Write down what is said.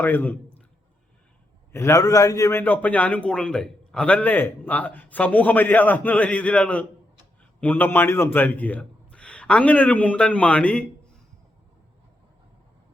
പറയുന്നത്. എല്ലാവരും കാര്യം ചെയ്യുമ്പോൾ എന്റെ ഒപ്പം ഞാനും കൂടണ്ടേ, അതല്ലേ സമൂഹ മര്യാദ എന്നുള്ള രീതിയിലാണ് മുണ്ടൻ മാണി സംസാരിക്കുക. അങ്ങനെ ഒരു മുണ്ടൻ മാണി.